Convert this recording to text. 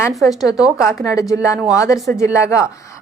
మేనిఫెస్టోతో కాకినాడ జిల్లాను ఆదర్శ జిల్లాగా